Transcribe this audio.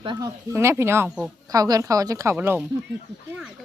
เพิ่งแน่พี่น้องผู้เข้าเพื่อนเขาจะเข้าบลม